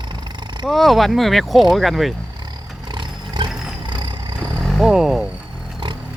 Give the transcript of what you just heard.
โอ้วันมือแมคโครคือกันเว้ย โอ้